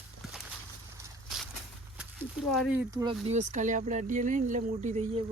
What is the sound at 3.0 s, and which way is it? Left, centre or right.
Speech, centre.